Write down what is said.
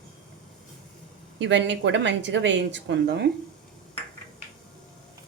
ఇవన్నీ కూడా మంచిగా వేయించుకుందాం.